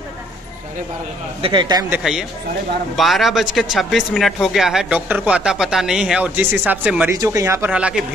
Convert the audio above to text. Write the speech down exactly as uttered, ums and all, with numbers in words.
देखिए टाइम दिखाइए, बारह बज के छब्बीस मिनट हो गया है। डॉक्टर को आता पता नहीं है और जिस हिसाब से मरीजों के यहाँ पर हालांकि।